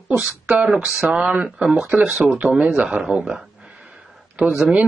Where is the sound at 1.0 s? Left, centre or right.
Right.